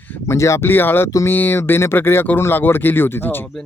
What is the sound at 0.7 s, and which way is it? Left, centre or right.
Speech, left.